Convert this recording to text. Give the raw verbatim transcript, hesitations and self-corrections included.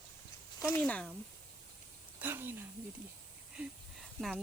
ก็มีหนาม ก็มีหนามอยู่ดี หนาม